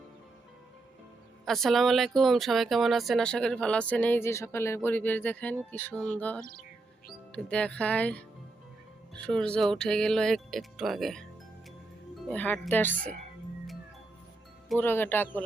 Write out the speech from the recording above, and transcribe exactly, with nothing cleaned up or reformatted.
আসসালামু আলাইকুম, সবাই কেমন আছেন? আশা করি ভালো আছেন। এই যে সকালের পরিবেশ দেখেন কি সুন্দর, একটু দেখায়। সূর্য উঠে গেল একটু আগে। হাঁটতে আসছি, মুরগের ডাকগুলো।